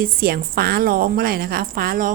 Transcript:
เสียงฟ้าร้องเมื่อไหร่นะคะ ฟ้าร้อง